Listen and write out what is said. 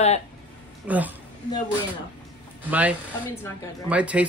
But no bueno. That means not good, right? My taste.